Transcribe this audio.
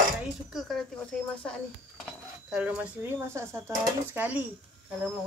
Saya suka kalau tengok saya masak ni. Kalau rumah sendiri masak satu hari sekali. Kalau rumah